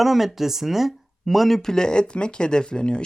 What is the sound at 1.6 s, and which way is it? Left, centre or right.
Speech, centre.